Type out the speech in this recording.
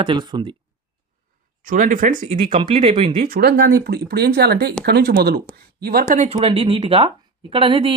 తెలుస్తుంది. చూడండి ఫ్రెండ్స్, ఇది కంప్లీట్ అయిపోయింది. చూడంగానే ఇప్పుడు ఏం చేయాలంటే ఇక్కడ నుంచి మొదలు ఈ వర్క్ అనేది చూడండి నీట్గా. ఇక్కడ అనేది.